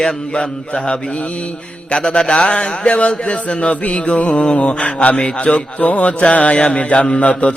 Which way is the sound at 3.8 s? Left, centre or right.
Left.